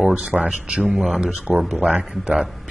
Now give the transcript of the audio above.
/joomla_black.